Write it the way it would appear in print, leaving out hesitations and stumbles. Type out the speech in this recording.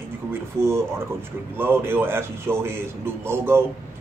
You can read the full article description below. They will actually show his new logo.